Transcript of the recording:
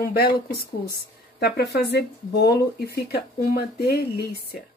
Um belo cuscuz. Dá pra fazer bolo e fica uma delícia.